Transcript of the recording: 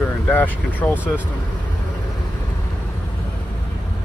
And dash control system.